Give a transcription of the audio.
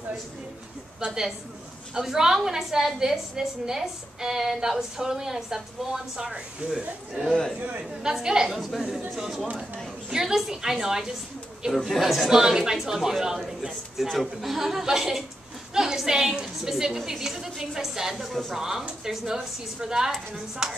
About this. I was wrong when I said this, this, and this, and that was totally unacceptable. I'm sorry. Good. Good. That's good. That's bad. Tell us why. You're listening. I know, it would be too long if I told you all the things I said. It's open-ended. But no, you're saying specifically, these are the things I said that were wrong. There's no excuse for that, and I'm sorry.